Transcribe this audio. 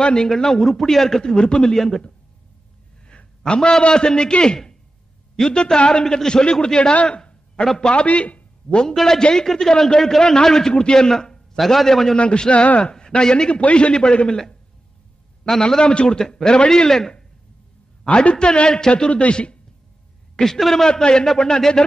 நீங்கள்லாம் உருப்படியா இருக்கிறதுக்கு விருப்பம் இல்லையான்னு கேட்டான். அமாவாசை அன்னைக்கு யுத்தத்தை ஆரம்பிக்கிறதுக்கு சொல்லி கொடுத்தியடா, அட பாவி, உங்களை ஜெயிக்கிறதுக்கு அவன் கேட்கிறான், நாள் வச்சு கொடுத்தியன்னா. சகாதேவன் சொன்னான், கிருஷ்ணா நான் என்னைக்கு பொய் சொல்லி பழக்கம் இல்லை, நான் நல்லதா வச்சு கொடுத்தேன், வேற வழி இல்லை. அடுத்த நாள் சதுர்தசி, கிருஷ்ண பரமாத்மா என்ன பண்ண, அதே.